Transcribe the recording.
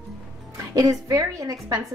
It is very inexpensive.